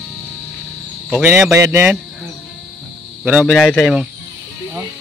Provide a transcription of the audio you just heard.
Okay na yan, bayad na yan. Pero binayad sa imo.